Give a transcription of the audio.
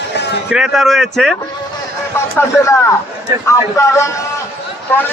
ক্রেতা রয়েছে।